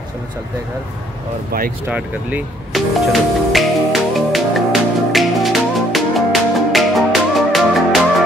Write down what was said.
चलो चलते हैं घर और बाइक स्टार्ट कर ली, चलो।